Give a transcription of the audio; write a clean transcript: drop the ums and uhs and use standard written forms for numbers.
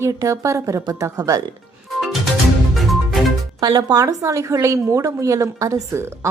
வெளியிட்ட பரபரப்பு தகவல். பல பாடசாலைகளை மூட முயலும் அரசு.